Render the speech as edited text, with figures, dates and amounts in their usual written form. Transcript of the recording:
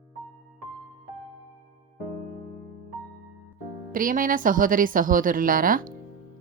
ప్రియమైన సహోదరి సహోదరులారా,